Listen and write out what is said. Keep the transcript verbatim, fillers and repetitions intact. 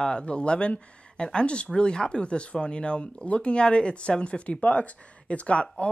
Uh, the eleven, and I'm just really happy with this phone. You know, looking at it, it's seven fifty bucks. It's got all